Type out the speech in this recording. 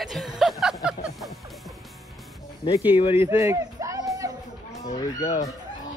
Nikki, what do you think? There we go.